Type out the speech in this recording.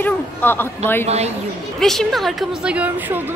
Akvaryum. Ve şimdi arkamızda görmüş olduğunuz